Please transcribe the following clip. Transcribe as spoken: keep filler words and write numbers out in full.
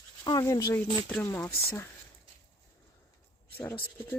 А він же й не тримався. Зараз подивимося.